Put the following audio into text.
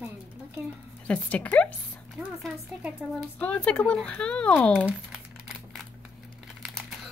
Look at Is it stickers? No, it's not a sticker. It's a little sticker. Oh, it's like a little house.